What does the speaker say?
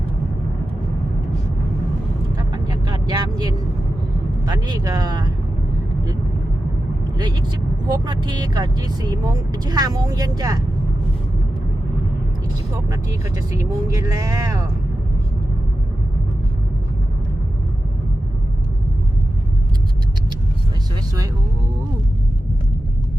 กับบรรยากาศยามเย็น ตอนนี้ก็ เหลืออีก16 นาทีก็จี4 โมงจี5 โมงเย็นจ้ะ อีก16 นาทีก็จะ4 โมงเย็นแล้ว สวยสวยสวยโอ้